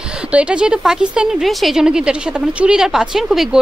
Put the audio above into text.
তো এটা যেহেতু পাকিস্তানি ড্রেস, সেই জন্য কিন্তু এটার সাথে আপনারা চুড়িদার পাচ্ছেন, খুবই।